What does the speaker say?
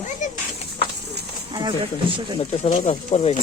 আমার ব্যাগটা সরাও, তারপরে।